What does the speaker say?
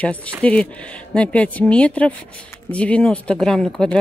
Сейчас 4 на 5 метров, 90 грамм на квадратный.